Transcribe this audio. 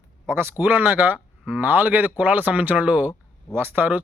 ఒక స్కూల్ అన్నాక 4-5 కులాలకు సంబంధించిన వాళ్ళు వస్తారు.